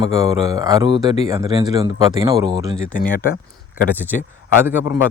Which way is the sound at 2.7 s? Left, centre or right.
Left.